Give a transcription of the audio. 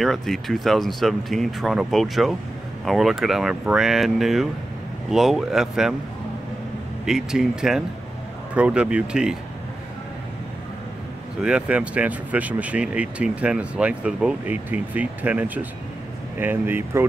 Here at the 2017 Toronto Boat Show, we're looking at my brand new Lowe FM 1810 Pro WT. So the FM stands for Fishing Machine. 1810 is the length of the boat, 18 feet 10 inches, and the Pro